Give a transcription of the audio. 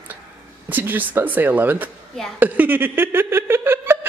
Did you just about say 11th? Yeah.